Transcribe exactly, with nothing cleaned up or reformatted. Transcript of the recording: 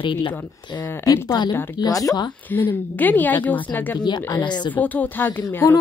የለም ቢባልም ለእሷ ምንም ግን ያየሁት ነገር ብዬ አላስብም። ፎቶ tag። ሆኖ።